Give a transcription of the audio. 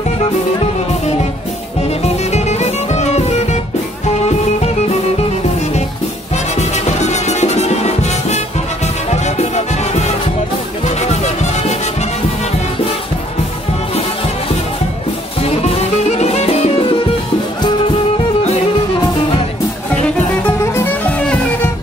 (no speech)